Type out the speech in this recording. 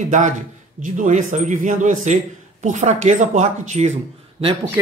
De doença, eu devia adoecer por fraqueza, por raquitismo, né? Porque